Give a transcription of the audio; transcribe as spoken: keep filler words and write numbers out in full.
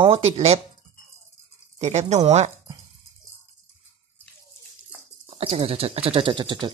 ติดเล็บ ติดเล็บหนูอะ